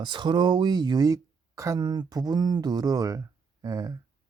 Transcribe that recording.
서로의 유익한 부분들을, 예,